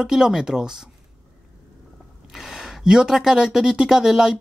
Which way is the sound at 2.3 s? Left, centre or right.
Centre.